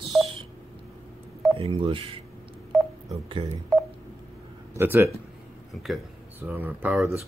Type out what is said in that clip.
English. Okay. That's it. Okay, so I'm going to power this.